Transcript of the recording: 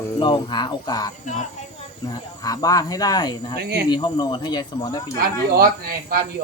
ลองหาโอกาสนะครับ นะฮะหาบ้านให้ได้นะครับที่มีห้องนอนให้ยายสมรได้ไปอยู่ บ้านวีออสไงบ้านวี